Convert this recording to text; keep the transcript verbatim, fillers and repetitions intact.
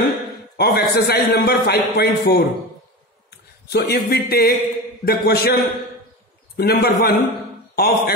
Of exercise number five point four. So if we take the question number one of